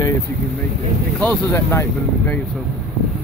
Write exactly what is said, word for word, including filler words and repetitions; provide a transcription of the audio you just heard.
If you can make it. It closes at night, but in the day it's open.